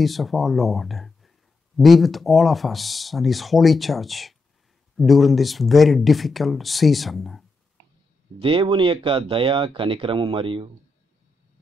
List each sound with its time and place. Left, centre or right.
0.0 s speech: centre
8.4 s speech: right